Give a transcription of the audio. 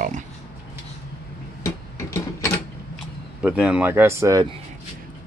But then, like I said,